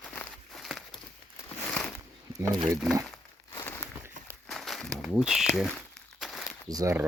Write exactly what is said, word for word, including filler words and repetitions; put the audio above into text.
Не видно. Мабуть, ще зарано.